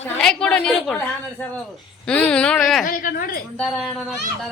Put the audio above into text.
ಏ, ಕೊಡು, ನೀನು ಕೊಡು. ನೋಡು. ಗುಂಡಾರಾಯಣನ.